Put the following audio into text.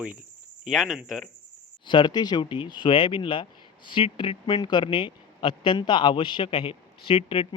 होईल. यानंतर सरते शेवटी सोयाबीनला सीड ट्रीटमेंट करणे अत्यंत आवश्यक आहे. Seed treatment.